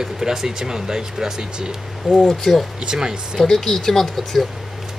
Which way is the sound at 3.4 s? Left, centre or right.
Centre.